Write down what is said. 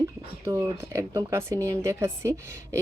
তো একদম কাছে নিয়ে আমি দেখাচ্ছি।